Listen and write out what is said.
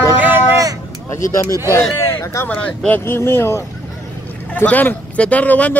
Aquí está mi padre. La cámara. Ve aquí, mijo. Se están robando.